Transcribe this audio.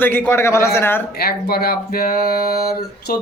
দেখি ক টাকা ভালো আছেন আর? একবারে আপনার।